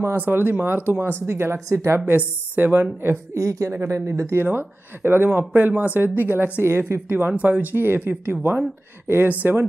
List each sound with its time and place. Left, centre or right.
0.0 s speech: right
1.2 s speech: right
2.0 s speech: right
3.3 s speech: right
3.7 s speech: right